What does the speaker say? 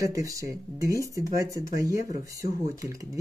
Витративши 222 євро, всього тільки.